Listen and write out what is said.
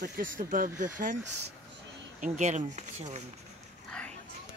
But just above the fence and get them chilling. All right.